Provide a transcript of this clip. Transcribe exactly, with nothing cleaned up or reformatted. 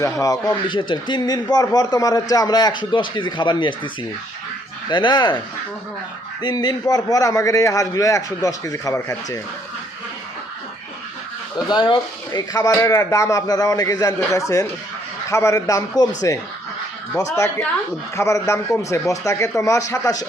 হ্যাঁ, কম বেশি হচ্ছে। তিন দিন পর পর তোমার হচ্ছে আমরা একশো দশ কেজি খাবার নিয়ে আসতেছি, তাই না? তিন দিন পর পর আমাদের এই হাঁসগুলো একশো দশ কেজি খাবার খাচ্ছে। তো যাই হোক, এই খাবারের দাম আপনারা অনেকে জানতে চাইছেন, খাবারের দাম কমছে। বস্তাকে খাবারের দাম কমছে, বস্তাকে তোমার সাতাশ।